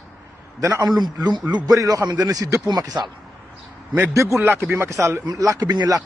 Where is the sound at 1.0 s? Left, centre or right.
Right.